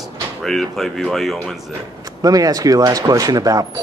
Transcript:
Ready to play BYU on Wednesday. Let me ask you a last question about